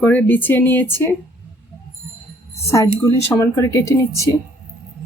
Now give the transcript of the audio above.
করে বিছিয়ে নিয়েছি। সাইডগুলি সমান করে কেটে নিচ্ছি।